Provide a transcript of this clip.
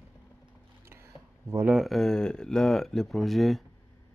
Voilà, là le projet.